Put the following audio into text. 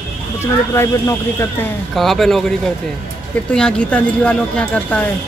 बच्चे मेरे प्राइवेट नौकरी करते हैं। कहाँ पे नौकरी करते हैं? एक तो यहाँ गीतांजलि वालों के यहाँ करता है।